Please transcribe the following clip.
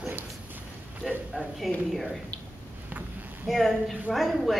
That came here. And right away,